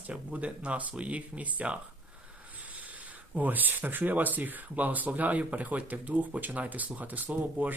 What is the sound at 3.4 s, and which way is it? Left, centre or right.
Speech, right.